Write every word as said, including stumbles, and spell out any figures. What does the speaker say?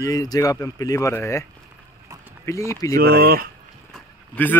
ये जगह पे हम पहली बार आए हैं, पहली पहली बार आए। This is.